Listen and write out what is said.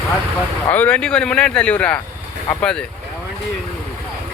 அவர் வண்டி கொஞ்சம் முன்னாடி தள்ளி விட்றா. அப்பாது. வண்டி.